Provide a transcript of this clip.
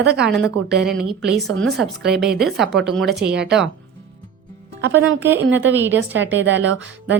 കാണുന്ന കൂട്ടുകാരുണ്ടെങ്കിൽ പ്ലീസ് ഒന്ന് സബ്സ്ക്രൈബ് ചെയ്ത് സപ്പോർട്ടും കൂടെ ചെയ്യാം കേട്ടോ. അപ്പോൾ നമുക്ക് ഇന്നത്തെ വീഡിയോ സ്റ്റാർട്ട് ചെയ്താലോ.